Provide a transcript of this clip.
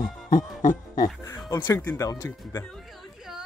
엄청 뛴다, 엄청 뛴다. 여기 어디야?